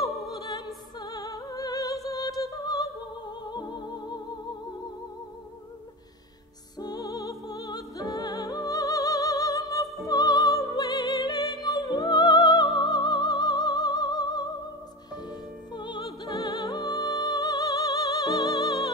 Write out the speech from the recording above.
Themselves at the wall. So for them, for wailing walls, for them.